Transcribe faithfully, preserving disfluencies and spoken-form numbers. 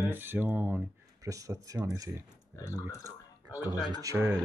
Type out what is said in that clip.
Munizioni, prestazioni, sì. Vediamo che, che cosa succede.